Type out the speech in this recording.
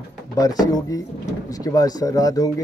बरसी होगी, उसके बाद श्राद्ध होंगे।